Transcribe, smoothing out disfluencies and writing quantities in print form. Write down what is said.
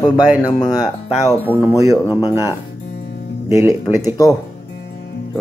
Bahin ang mga tao pong namuyo nga mga dili politiko.